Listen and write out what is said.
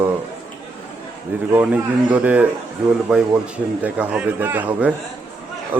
দীর্ঘ অনেকদিন ধরে জুয়েল ভাই বলছেন দেখা হবে দেখা হবে।